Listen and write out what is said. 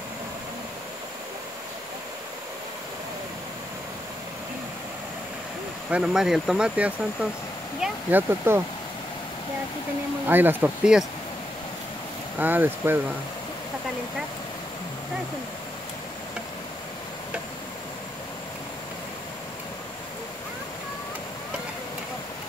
Bueno, Mari, el tomate ya está entonces. Ya. Ya está todo. Ya aquí tenemos. Ah, y las tortillas. Ah, después va. Sí, para calentar.